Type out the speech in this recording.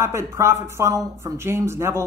Rapid Profit Funnel from James Neville.